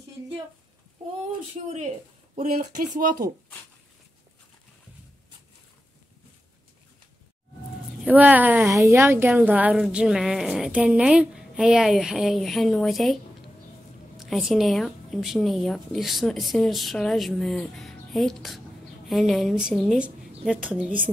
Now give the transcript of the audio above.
Illi kulci ur inqqis waḍu. Iwa hayyaɣ gan ḍar rǧen mɛa tannay, hayya yuḥan watay. Hatin aya, mcnna iya, dik sin ccrajm, hayt, hana lmsmnis, da txdem.